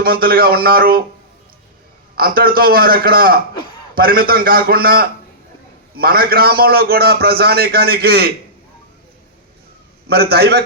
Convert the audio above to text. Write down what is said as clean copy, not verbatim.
మంతులుగా ఉన్నారు. అంతటితో వారు అక్కడ పరిమితం కాకుండా మన గ్రామంలో కూడా ప్రజానీకానికి మరి దైవ.